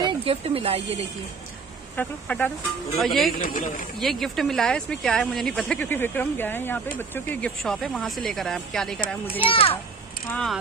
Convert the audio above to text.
Gift मिला है, ये देखिए, रख लो, हटा दो। और ये गिफ्ट मिला है, इसमें क्या है मुझे नहीं पता, क्योंकि विक्रम गया है यहाँ पे बच्चों की गिफ्ट शॉप है, वहाँ से लेकर आया। क्या लेकर आया मुझे नहीं पता। हाँ।